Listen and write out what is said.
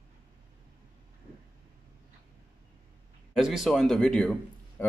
As we saw in the video,